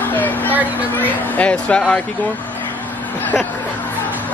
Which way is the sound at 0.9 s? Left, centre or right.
Left.